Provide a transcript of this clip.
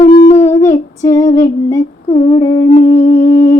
വെച്ച വെണ്ണക്കൂടമേ.